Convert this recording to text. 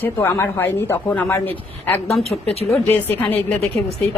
তো আমার হয়নি, তখন আমার মেয়ে একদম ছোট্ট ছিল। ড্রেস এখানে এগুলো দেখে বুঝতেই।